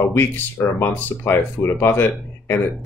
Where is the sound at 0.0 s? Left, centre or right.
Left.